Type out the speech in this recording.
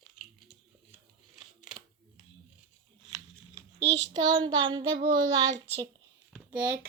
İşte ondan da buralar çıktık.